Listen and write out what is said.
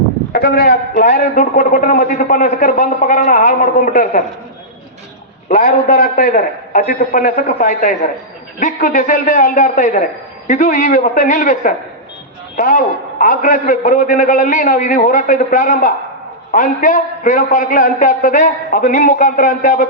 ಯಾಕಂದ್ರೆ ಲಾಯರ್ ದುಡ್ಡು ಕೊಟ್ಟು ಕೊಟ್ಟು ನಮ್ಮ ಅತಿಥಿ ಉಪನ್ಯಾಸಕರು ಬಂದ ಪಗಾರನ ಹಾಳು ಮಾಡ್ಕೊಂಡ್ಬಿಟ್ಟಾರೆ ಸರ್. ಲಾಯರ್ ಉದ್ಧಾರ ಆಗ್ತಾ ಇದ್ದಾರೆ, ಅತಿಥಿ ಉಪನ್ಯಾಸಕರು ಸಾಯ್ತಾ ಇದ್ದಾರೆ, ದಿಕ್ಕು ದೆಸೆಲ್ದೆ ಅಲ್ದಾಡ್ತಾ ಇದ್ದಾರೆ. ಇದು ಈ ವ್ಯವಸ್ಥೆ ನಿಲ್ಬೇಕು ಸರ್. ತಾವು ಆಗ್ರಹಿಸಬೇಕು. ಬರುವ ದಿನಗಳಲ್ಲಿ ನಾವು ಇದು ಹೋರಾಟ, ಇದು ಪ್ರಾರಂಭ, ಅಂತ್ಯ ಫ್ರೀಡಂ ಪಾರ್ಕ್ಲೆ ಅಂತ್ಯ ಆಗ್ತದೆ. ಅದು ನಿಮ್ಮ ಮುಖಾಂತರ ಅಂತ್ಯ ಆಗ್ಬೇಕು.